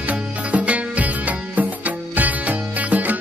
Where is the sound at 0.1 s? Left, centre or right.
Right.